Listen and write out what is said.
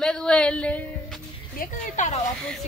Me duele. Bien que gritaraba, pues.